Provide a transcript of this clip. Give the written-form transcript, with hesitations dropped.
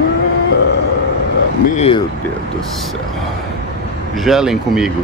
Meu Deus do céu. Gelem comigo.